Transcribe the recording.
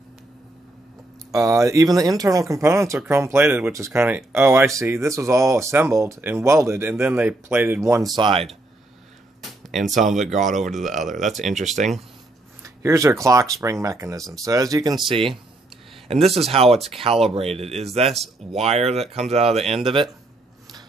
Even the internal components are chrome plated, which is kind of, oh, I see. This was all assembled and welded, and then they plated one side, and some of it got over to the other. That's interesting. Here's your clock spring mechanism. So as you can see, and this is how it's calibrated, is this wire that comes out of the end of it.